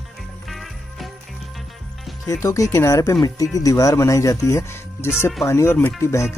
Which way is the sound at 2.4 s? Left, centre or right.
Left.